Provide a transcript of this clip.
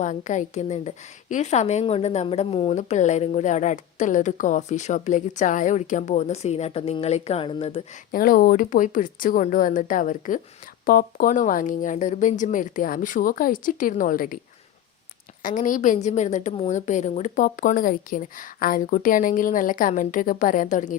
വാങ്ങി കഴിക്കുന്നുണ്ട്. ഈ സമയം കൊണ്ട് നമ്മുടെ മൂന്ന് പിള്ളേരും കൂടി അവിടെ അടുത്തുള്ളൊരു കോഫി ഷോപ്പിലേക്ക് ചായ കുടിക്കാൻ പോകുന്ന സീനാട്ടോ നിങ്ങളീ കാണുന്നത്. ഞങ്ങൾ ഓടിപ്പോയി പിടിച്ചു കൊണ്ടുവന്നിട്ട് അവർക്ക് പോപ്കോൺ വാങ്ങിങ്ങാണ്ട് ഒരു ബെഞ്ചും വരുത്തി. ആമി ഷൂ ഒക്കെ കഴിച്ചിട്ടിരുന്നു ഓൾറെഡി. അങ്ങനെ ഈ ബെഞ്ചും വരുന്നിട്ട് മൂന്ന് പേരും കൂടി പോപ്കോൺ കഴിക്കുകയാണ്. ആമിക്കുട്ടിയാണെങ്കിൽ നല്ല കമൻട്രി ഒക്കെ പറയാൻ തുടങ്ങി.